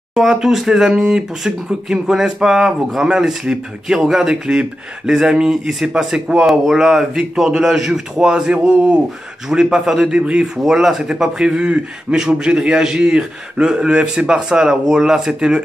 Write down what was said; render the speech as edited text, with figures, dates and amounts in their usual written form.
Bonsoir à tous les amis, pour ceux qui ne me connaissent pas, vos grand-mères les slips, qui regardent des clips. Les amis, il s'est passé quoi? Voilà, victoire de la Juve 3-0. Je voulais pas faire de débrief, voilà, c'était pas prévu, mais je suis obligé de réagir. Le FC Barça, là, voilà, c'était le